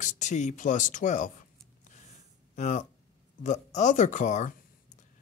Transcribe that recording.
6t plus 12. Now, the other car